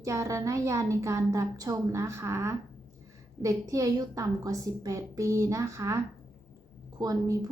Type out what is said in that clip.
จารณญาณในการรับชมนะคะ เด็กที่อายุต่ำกว่า 18 ปีนะคะ ควรมี